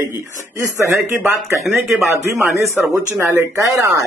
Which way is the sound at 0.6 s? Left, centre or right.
Right.